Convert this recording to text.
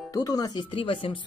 Тут у нас есть 3800.